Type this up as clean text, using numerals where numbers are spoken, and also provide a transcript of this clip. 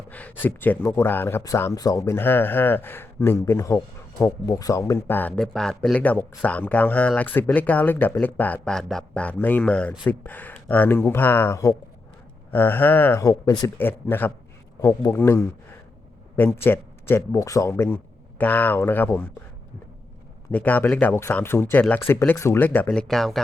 17 มกรานะครับ 3 2 เป็น 5 5 1 เป็น 6 6บวก2เป็น 8 ได้ 8 เป็นเลขดับบวก3 9 5 หลัก 10 เป็นเลข 9 เลขดับเป็นเลข 8 8 ดับ 8 ไม่มา 10 1กุมภา6 5 6 เป็น 11 นะครับ6บวก1เป็น 7 7บวก2เป็น 9 นะครับผม ใน 9 เป็นเลขดับบวก3 0 7 หลัก 10 เป็นเลข 0 เลขดับเป็นเลข 9